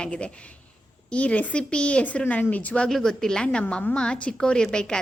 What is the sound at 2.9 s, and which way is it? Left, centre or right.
A woman's voice, centre.